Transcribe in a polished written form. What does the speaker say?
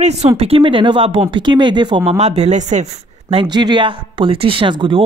Very soon, pikin wey dem never born, pikin wey dey for mama belle sef, Nigeria politicians go dey.